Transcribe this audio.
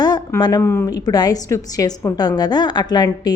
మనం ఇప్పుడు ice tubes చేసుకుంటాం కదా, అట్లాంటి.